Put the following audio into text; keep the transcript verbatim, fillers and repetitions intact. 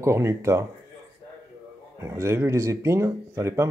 Cornuta. Vous avez vu les épines? Fallait pas.